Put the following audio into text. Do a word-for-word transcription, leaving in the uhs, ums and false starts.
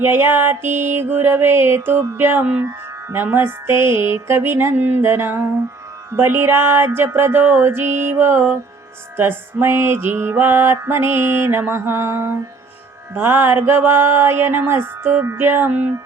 ययाती गुरवे तुभ्यं नमस्ते कविनन्दन. बलिराज्यप्रदो जीव स्तस्मै जीवात्मने नमः. भार्गवाय नमस्तुभ्यं.